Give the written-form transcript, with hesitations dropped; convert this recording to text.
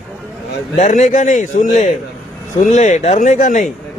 डरने का नहीं, सुन ले, सुन ले, डरने का नहीं.